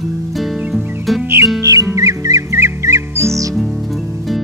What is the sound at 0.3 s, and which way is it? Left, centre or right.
Music, centre.